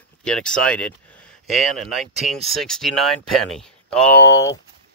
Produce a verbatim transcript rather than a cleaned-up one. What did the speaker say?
Get excited. And a nineteen sixty-nine penny. All.